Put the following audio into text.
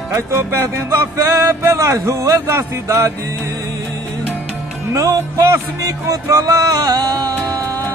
Já estou perdendo a fé pelas ruas da cidade. Não posso me controlar.